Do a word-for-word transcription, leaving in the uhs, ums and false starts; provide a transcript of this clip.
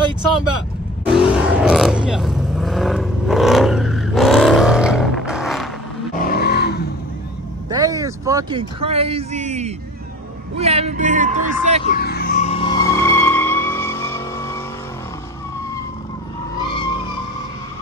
What you talking about? Yeah. They is fucking crazy. We haven't been here three seconds.